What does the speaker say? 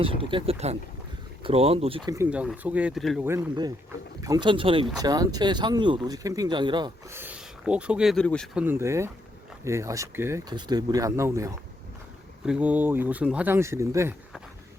화장실도 깨끗한 그런 노지 캠핑장 소개해 드리려고 했는데 병천천에 위치한 최상류 노지 캠핑장이라 꼭 소개해 드리고 싶었는데 예, 아쉽게 개수대 물이 안 나오네요. 그리고 이곳은 화장실인데